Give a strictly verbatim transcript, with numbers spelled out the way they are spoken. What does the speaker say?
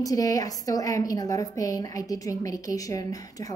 Today, I still am in a lot of pain. I did drink medication to help.